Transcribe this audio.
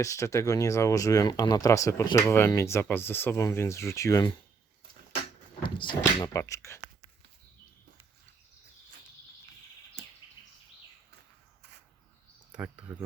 Jeszcze tego nie założyłem, a na trasę potrzebowałem mieć zapas ze sobą, więc wrzuciłem sobie na paczkę. Tak to wygląda.